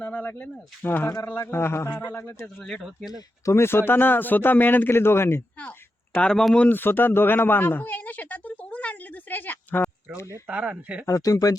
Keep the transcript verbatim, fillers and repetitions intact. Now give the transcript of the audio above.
आणा लागले ना, हा, हा. स्वतः करायला लागलं, हा, हा, स्वतः आणायला लागलं, ते लेट होत गेलं. तुम्ही स्वतः ना स्वतः मेहनत केली दोघांनी. हो. तार बांबून स्वतः दोघांना बांधला. बांबू यायनं शेतातून तोडून आणले दुसऱ्याच्या. रवले तार आणले. आता तुम्ही पंच.